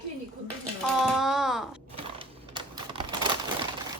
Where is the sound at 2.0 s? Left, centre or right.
Centre.